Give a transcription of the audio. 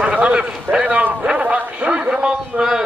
11, bijna volle bak, 7 man.